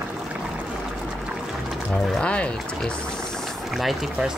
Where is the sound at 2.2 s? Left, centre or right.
Centre.